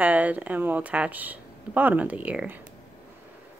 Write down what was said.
Head, and we'll attach the bottom of the ear.